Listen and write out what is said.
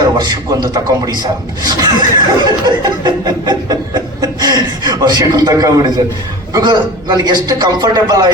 ವರ್ಷಕ್ಕೊಂದು ತಕೊಂಬಿಡಿ ಸರ್, ವರ್ಷಕ್ಕೊಂದು ತಕೊಂಬಿಡಿ sir. Because ನನಗೆ ಎಷ್ಟು ಕಂಫರ್ಟೇಬಲ್.